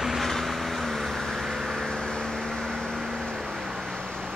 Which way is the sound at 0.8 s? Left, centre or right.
Centre.